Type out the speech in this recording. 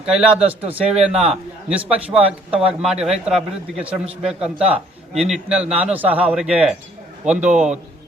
ಕೈಲಾದಷ್ಟು ಸೇವೆಯನ್ನು ನಿಷ್ಪಕ್ಷಪಾತವಾಗಿ ಮಾಡಿ ರೈತರ ಅಭಿವೃದ್ಧಿಗೆ ಶ್ರಮಿಸಬೇಕಂತ ಈ ನಿಟ್ಟಿನಲ್ಲಿ ನಾನು ಸಹ ಅವರಿಗೆ ಒಂದು.